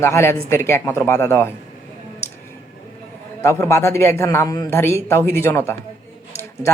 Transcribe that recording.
আহলে হাদিসদেরকে একমাত্র বাধা দেওয়া হয়। তারপর বাধা দিবে একধার নামধারী তাওহিদি জনতা।